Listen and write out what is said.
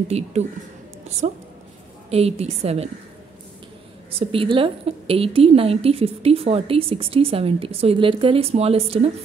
2, so 87. So இப்போ இதில் 80, 90, 50, 40, 60, 70. So இதில் இருக்கிறதுலே ஸ்மாலஸ்ட்னா.